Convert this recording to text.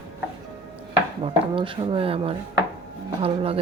বর্তমান সময়ে আমার ভালো লাগে।